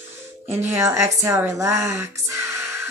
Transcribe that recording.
Inhale, exhale, relax.